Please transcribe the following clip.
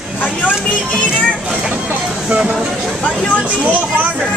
Are you a meat eater? Are you a meat eater? Harder.